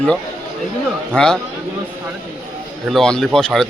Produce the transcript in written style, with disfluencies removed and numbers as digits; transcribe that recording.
হ্যাঁ, এগুলো only for সাড়ে।